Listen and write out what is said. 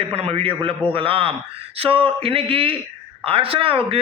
இப்போ நம்ம வீடியோக்குள்ளே போகலாம். ஸோ இன்னைக்கு அர்ச்சனாவுக்கு